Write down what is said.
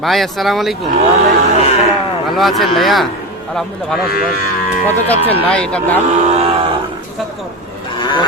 ভাই আসসালামু আলাইকুম, ভালো আছেন ভাইয়া? আলহামদুলিল্লাহ ভালো আছি ভাই। কত চাচ্ছেন ভাই এটার দাম? 75।